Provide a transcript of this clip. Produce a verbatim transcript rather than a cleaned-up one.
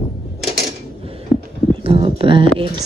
Và em.